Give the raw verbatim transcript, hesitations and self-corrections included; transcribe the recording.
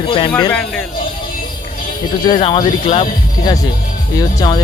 প্যান্ডেল। এটা হচ্ছে guys আমাদেরই ক্লাব, ঠিক আছে? এই হচ্ছে আমাদের।